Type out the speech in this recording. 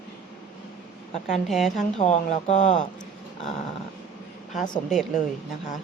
ประกันแท้ทั้งทองแล้วก็ พระสมเด็จเลยนะคะ